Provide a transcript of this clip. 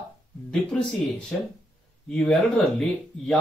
Depreciation ಇವೆರಡರಲ್ಲಿ.